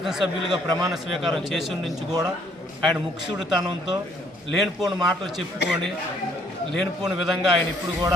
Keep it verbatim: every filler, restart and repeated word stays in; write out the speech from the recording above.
సభ్యులుగా ప్రమాణ స్వీకారం చేసిన నుంచి కూడా ఆయన ముఖ్యుడితనంతో లేనిపోని మాటలు చెప్పుకొని లేనిపోని విధంగా ఆయన ఇప్పుడు కూడా.